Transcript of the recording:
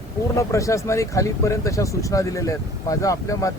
पूर्ण प्रशासनाने खालीपर्यंत तशा सूचना दिलेल्या आहेत. माझा आपल्या माध्यमातून.